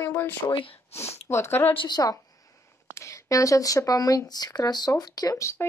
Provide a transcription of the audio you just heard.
Большой. Вот, короче, все. Мне надо сейчас еще помыть кроссовки свои.